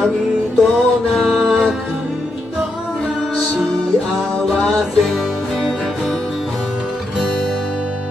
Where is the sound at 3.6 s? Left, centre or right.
Centre.